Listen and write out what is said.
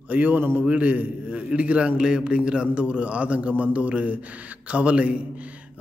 ஐயோ நம்ம வீடு இடிக்கிறாங்களே அப்படிங்கிற அந்த ஒரு ஆதங்கம், அந்த ஒரு கவலை.